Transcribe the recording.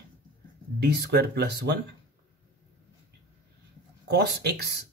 D square plus one cos x.